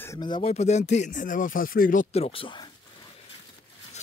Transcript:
Men det var ju på den tiden. Det var fast flygråttor också.